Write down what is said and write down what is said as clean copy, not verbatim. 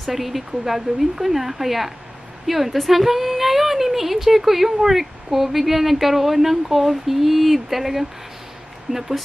Sarili ko, gagawin ko na. Kaya, yun. Tapos hanggang ngayon, ini-enjoy ko yung work ko. Bigla nagkaroon ng COVID. Talagang napos.